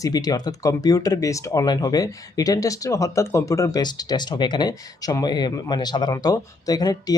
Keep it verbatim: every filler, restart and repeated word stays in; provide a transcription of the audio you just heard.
CBT অর্থাৎ computer based online হবে। Written test অর্থাৎ computer based test হবে এখানে মানে সাধারণত। তো এখানে।